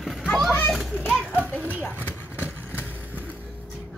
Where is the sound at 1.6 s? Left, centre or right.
Right.